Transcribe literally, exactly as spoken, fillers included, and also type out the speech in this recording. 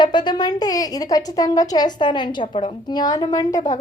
శపథం అంటే ఇది ఖచ్చితంగా చేస్తానని చెప్పడం. జ్ఞానం అంటే భగ.